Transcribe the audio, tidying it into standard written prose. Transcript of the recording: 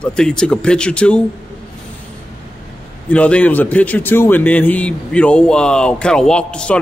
I think he took a pitch or two. You know, I think it was a pitch or two, and then he, you know, kind of walked, started.